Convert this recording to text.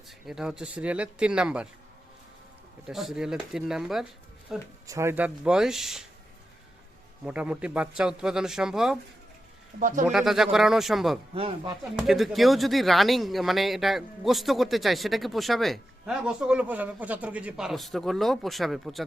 এটা হচ্ছে সিরিয়ালের 3 নাম্বার। এটা সিরিয়ালের 3 নাম্বার, 6 দাঁত বয়স, মোটামুটি বাচ্চা উৎপাদন সম্ভব, মোটা তাজা করানো সম্ভব। হ্যাঁ, বাচ্চা নিলে কিন্তু কেউ যদি রানিং মানে এটা গোস্ত করতে চায়, সেটা কি পোষাবে? হ্যাঁ, গোস্ত করলে পোষাবে, 75 কেজি পার। গোস্ত করলেও পোষাবে।